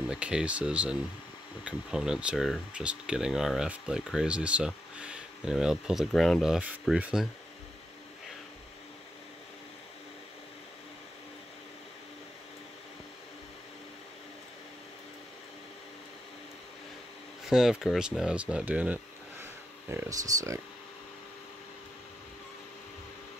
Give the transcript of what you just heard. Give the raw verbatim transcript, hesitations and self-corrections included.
The cases and the components are just getting R F'd like crazy. So anyway, I'll pull the ground off briefly. Of course, now it's not doing it. Here's a sec.